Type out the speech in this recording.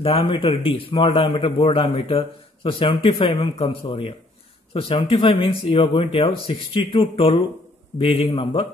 Diameter D, small diameter, bore diameter. So 75 mm comes over here. So 75 means you are going to have 60 to 12 bearing number.